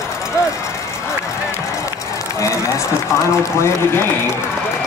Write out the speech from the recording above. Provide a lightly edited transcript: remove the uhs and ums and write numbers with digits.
And that's the final play of the game.